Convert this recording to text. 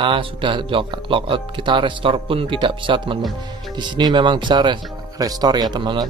Sudah logout, kita restore pun tidak bisa teman-teman. Di sini memang bisa restore ya teman-teman.